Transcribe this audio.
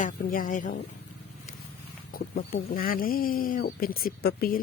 คุณยายเขา ขุดมาปลูกนานแล้วเป็น10 กว่าปี